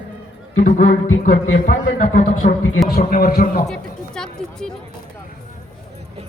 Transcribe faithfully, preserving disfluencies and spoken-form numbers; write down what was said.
কিন্তু গোলটি করতে পারলেন না প্রথম শট থেকে শট নেওয়ার জন্য। চাপ দিচ্ছি।